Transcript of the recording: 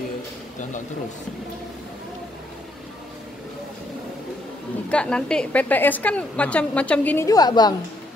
Tonton terus. Kak, nanti PTS kan macam gini juga, Bang.